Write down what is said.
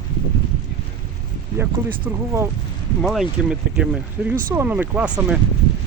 Я колись торгував маленькими такими фергюсонами, класами.